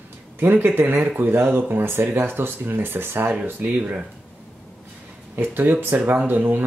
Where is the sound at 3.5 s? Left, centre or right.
Right.